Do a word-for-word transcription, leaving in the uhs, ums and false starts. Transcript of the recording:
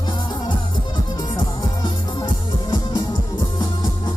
สบาย